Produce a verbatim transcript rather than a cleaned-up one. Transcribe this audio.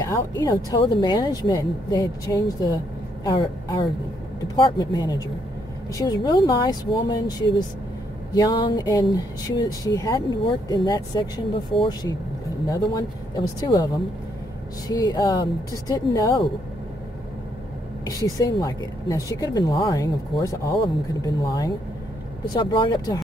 I, you know, told the management, and they had changed the our, our department manager. She was a real nice woman. She was young, and she was she hadn't worked in that section before. She another one, there was two of them. She um, just didn't know. She seemed like it. Now, she could have been lying, of course. All of them could have been lying. But so I brought it up to